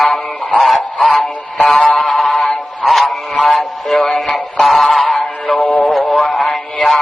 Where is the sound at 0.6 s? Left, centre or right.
Centre.